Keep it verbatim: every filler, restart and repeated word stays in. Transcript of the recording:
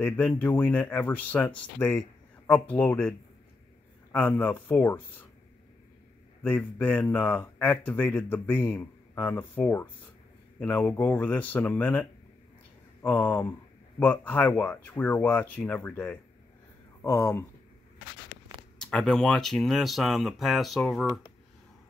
They've been doing it ever since they uploaded on the fourth. They've been uh, activated the beam on the fourth. And I will go over this in a minute. Um, but HiWatch, we are watching every day. Um, I've been watching this on the Passover.